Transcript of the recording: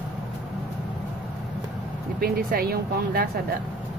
Depende sa iyong panglasa.